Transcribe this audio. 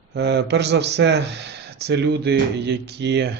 Перш за все, це люди, які